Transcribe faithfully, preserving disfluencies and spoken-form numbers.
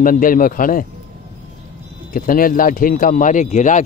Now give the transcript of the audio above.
मंदिर में खड़े, कितने लाठी इनका मारे गिरा।